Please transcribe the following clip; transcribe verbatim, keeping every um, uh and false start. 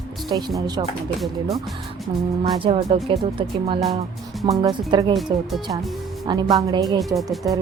Stationery शॉपमध्ये गेलेलो. मग माझ्या डोक्यात होतं की मला मंगळसूत्र घ्यायचं होतं छान आणि बांगड्याही घ्यायच्या होत्या. तर.